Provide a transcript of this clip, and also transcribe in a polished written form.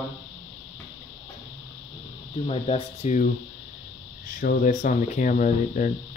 Do my best to show this on the camera. They're